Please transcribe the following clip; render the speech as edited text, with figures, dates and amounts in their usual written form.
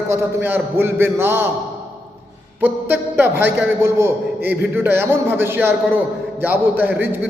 কথা তুমি আর বলবে না। প্রত্যেকটা ভাইকে আমি বলবো এই ভিডিওটা এমনভাবে শেয়ার করো যে আবু তাহের রিজভীর।